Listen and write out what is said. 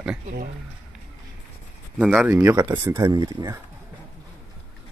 ね。なんで、ある意味良かったですね、タイミング的には。